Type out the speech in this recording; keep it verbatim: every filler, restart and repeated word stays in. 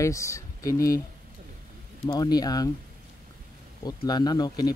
Guys, kini mao ni ang utlanan, no, kini.